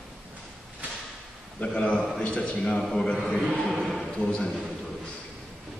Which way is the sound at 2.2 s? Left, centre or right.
Left.